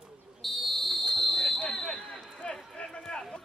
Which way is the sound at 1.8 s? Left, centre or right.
Left.